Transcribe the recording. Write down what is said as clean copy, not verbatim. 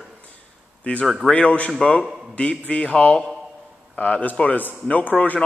These are a great ocean boat, deep V hull. This boat has no corrosion.